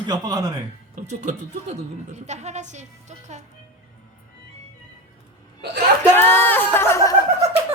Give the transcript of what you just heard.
이게 아빠가 하나네. 조카 조카도 그런다. 일단 하나씩 쪼카.